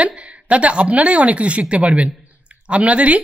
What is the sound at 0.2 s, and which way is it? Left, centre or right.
Speech, right.